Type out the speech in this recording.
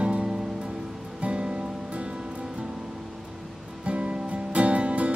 (no speech)